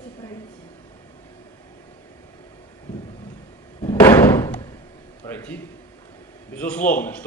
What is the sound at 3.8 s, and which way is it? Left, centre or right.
Slam, centre.